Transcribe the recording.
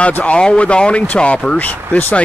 All with awning toppers. This thing